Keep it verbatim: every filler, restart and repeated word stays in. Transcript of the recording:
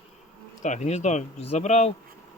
Так, гніздо забрав.